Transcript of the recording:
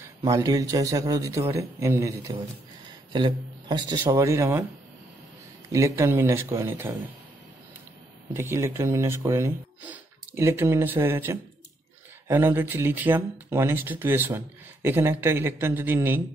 Multiple choice আকারেও দিতে পারে, এমনি দিতে পারে। তাহলে ফার্স্টে সবারই আমার ইলেকট্রন বিন্যাস করে নিতে হবে। দেখি ইলেকট্রন বিন্যাস করে নিই। ইলেকট্রন বিন্যাস হয়ে গেছে। এখন আমাদের হচ্ছে lithium 1s2 2s1। এখানে একটা ইলেকট্রন যদি নেই।